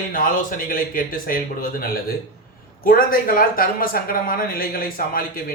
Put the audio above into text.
ஆலோசனைகளை கேட்டு செயல்படுவது நல்லது. குழந்தைகளால் தர்ம சங்கடமான நிலைகளை சமாளிக்க.